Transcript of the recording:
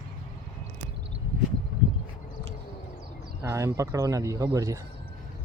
હા, એમ પકડવા ના દઈએ, ખબર છે.